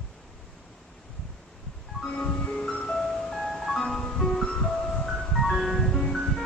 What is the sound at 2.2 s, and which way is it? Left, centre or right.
Music, centre.